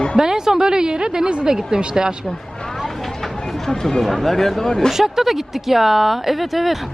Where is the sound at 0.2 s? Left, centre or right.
Centre.